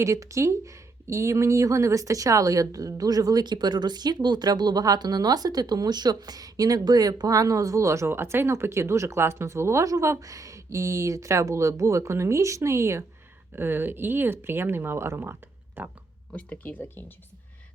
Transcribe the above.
Рідкий, і мені його не вистачало. Я дуже великий перерозхід був, треба було багато наносити, тому що він якби погано зволожував. А цей, навпаки, дуже класно зволожував, і треба було, був економічний і приємний мав аромат. Так, ось такий закінчився.